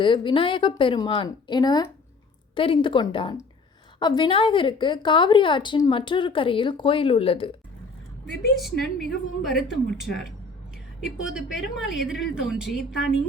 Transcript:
விநாயகப் பெருமான் என தெரிந்து கொண்டான். அவ்விநாயகருக்கு காவிரி ஆற்றின் மற்றொரு கரையில் கோயில் உள்ளது. விபீஷணன் மிகவும் வருத்தமுற்றார். இப்போது பெருமாள் எதிரில் தோன்றி தான்.